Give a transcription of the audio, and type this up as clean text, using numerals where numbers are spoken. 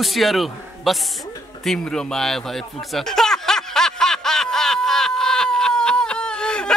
खुसीहरू बस तिम्रो माया भए पुग्छ।